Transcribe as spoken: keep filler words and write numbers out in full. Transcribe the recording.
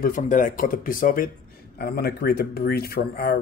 From that, I cut a piece of it, and I'm gonna create a bridge from our